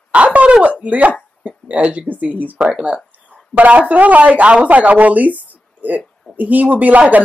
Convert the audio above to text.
I thought it was Leon. As you can see, he's cracking up. But I feel like I was like, well, at least he would be like a